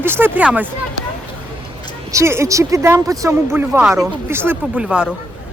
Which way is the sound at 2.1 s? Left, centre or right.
Centre.